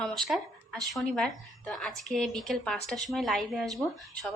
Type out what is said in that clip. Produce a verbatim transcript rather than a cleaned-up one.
নমস্কার, আজ শনিবার, তো আজকে বিকেল পাঁচটার সময় লাইভে আসবো। সবাই।